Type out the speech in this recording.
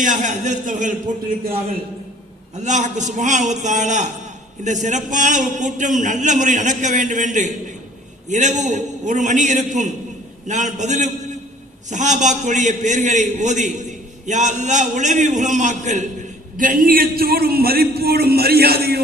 ஹஜ்ரத் அவர்கள் போட்டிருக்கிறார்கள். அல்லாஹ்வுக்கு சுப்ஹானஹு வ தஆலா இந்த சிறப்பான ஒரு கூட்டம் நல்ல முறை நடக்க வேண்டும் என்று இரவு 1 மணி இருக்கும். நான் பதில் சஹாபாக்களுடைய பெயர்களை ஓதி, யா அல்லாஹ், உலவி உலமாக்கள் கண்ணியத்தோடும் மதிப்போடும் மரியாதையோடும்.